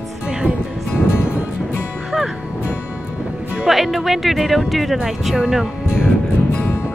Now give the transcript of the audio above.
Behind us. Huh. But in the winter they don't do the light show, no. Yeah, they don't.